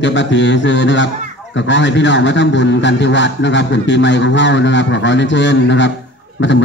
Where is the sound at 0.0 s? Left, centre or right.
Left.